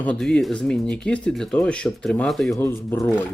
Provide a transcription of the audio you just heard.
Дві змінні кісті для того, щоб тримати його зброю.